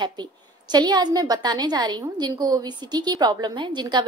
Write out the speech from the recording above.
Happy. चलिए आज मैं बताने जा रही हूँ जिनको ओबेसिटी की प्रॉब्लम है, जिनका।